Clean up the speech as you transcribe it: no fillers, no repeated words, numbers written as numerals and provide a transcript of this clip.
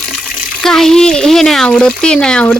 काही हे नाही आवडत, ते नाही आवडत.